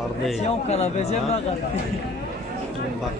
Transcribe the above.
Съёмка на безем.